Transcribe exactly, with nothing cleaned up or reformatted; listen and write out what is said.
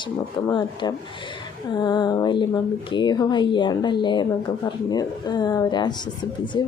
വിഷമമൊക്കെ മാറ്റാം, വല്യമ്മയ്ക്ക് വയ്യാണ്ടല്ലേ എന്നൊക്കെ പറഞ്ഞ് അവരെ ആശ്വസിപ്പിച്ച്.